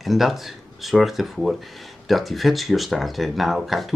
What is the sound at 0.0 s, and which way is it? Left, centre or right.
Speech, centre.